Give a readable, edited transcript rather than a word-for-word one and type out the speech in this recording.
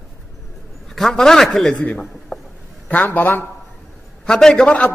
Axkaam badana ka laazimay marka, axkaam badan hadday gabar.